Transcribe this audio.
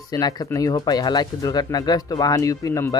शिनाख्त नहीं हो पाई। हालांकि दुर्घटनाग्रस्त वाहन यूपी नंबर।